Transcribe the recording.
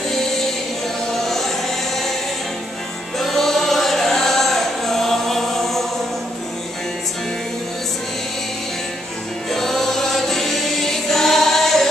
In your hand, Lord, I'm longing to see your desire.